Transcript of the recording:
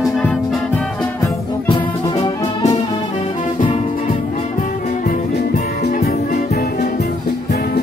(no speech)